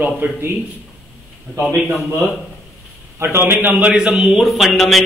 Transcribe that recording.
Property, atomic number. Atomic number is a more fundamental.